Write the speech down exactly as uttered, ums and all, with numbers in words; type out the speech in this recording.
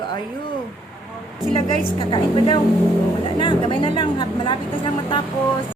Ayo. Sila guys, kakain pa daw. Wala na, gamay na lang. Malapit na silang matapos.